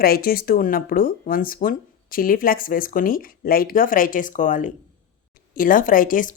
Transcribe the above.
Fry చేస్తూ ఉన్నప్పుడు 1 spoon chilli flakes వేసుకొని లైట్గా ఫ్రై చేసుకోవాలి. ఇలా ఫ్రై.